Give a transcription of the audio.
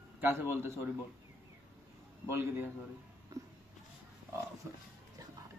कैसे बोलते सॉरी? बोल, बोल के दिया सॉरी।